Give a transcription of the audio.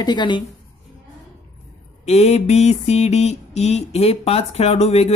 ठिकाणी A B C D E हे 5 खेळाडू वेगवेगळ्या.